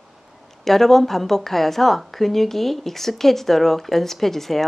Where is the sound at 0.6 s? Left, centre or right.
Centre.